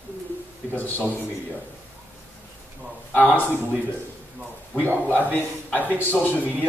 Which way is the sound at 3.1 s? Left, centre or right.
Left.